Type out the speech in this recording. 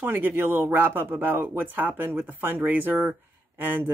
I want to give you a little wrap up about what's happened with the fundraiser and